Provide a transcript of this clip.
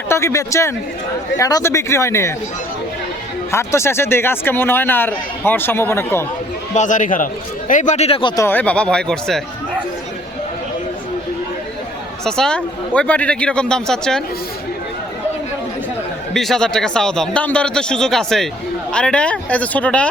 একটাও কি বেচছেন? এটাও তো বিক্রি হয়নি। হাট তো শেষের দিক, আজকে মনে হয় না আর হওয়ার সম্ভাবনা কম, বাজারই খারাপ। এই বাটিটা কত? এই বাবা ভয় করছে। চাচা, ওই বাটিটা কিরকম দাম চাচ্ছেন? 20,000 টাকা চাওয়া দাম। দাম দরের তো সুযোগ আছে। আর এটা এই যে ছোটটা?